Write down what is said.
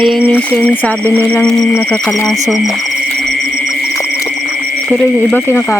Ayan yung sinasabi nilang nakakalason. Pero yung iba kinakain.